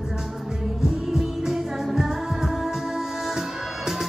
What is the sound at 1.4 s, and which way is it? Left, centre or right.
Music, centre.